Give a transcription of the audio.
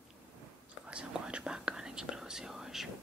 Vou fazer um corte bacana aqui pra você hoje.